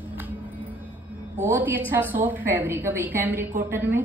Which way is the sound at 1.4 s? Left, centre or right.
Centre.